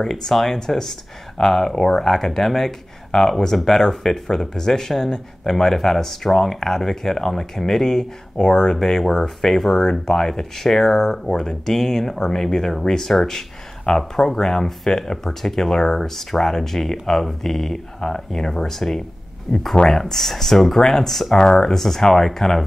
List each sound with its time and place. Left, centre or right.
0.0 s speech: centre
21.4 s speech: centre
21.7 s speech: centre